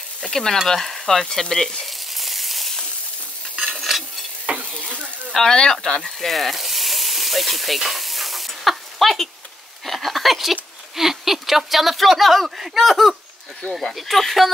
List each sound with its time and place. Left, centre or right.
0.2 s speech: centre
0.7 s frying: centre
3.9 s stir: centre
4.5 s stir: right
5.3 s sizzle: centre
9.8 s speech: centre